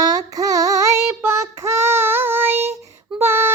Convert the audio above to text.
পাখায় পাখায়।